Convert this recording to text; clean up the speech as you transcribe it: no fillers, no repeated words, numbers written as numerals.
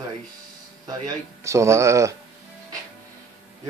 30, 38. Something like that.